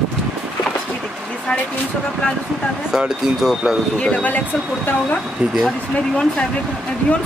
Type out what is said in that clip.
ये देखिए, ये 350 का प्लाजो सूट आता है। 350 का प्लाजो सूट है। ये डबल एक्सल कुर्ता होगा। ठीक है। और इसमें रियोन फैब्रिक, rayon.